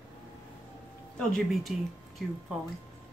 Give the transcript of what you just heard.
LGBTQ poly.